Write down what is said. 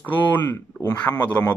كرول ومحمد رمضان.